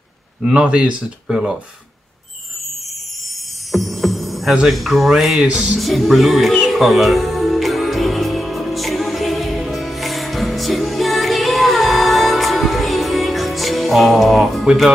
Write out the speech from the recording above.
Not easy to pull off. Has a grayish bluish color. Oh, with the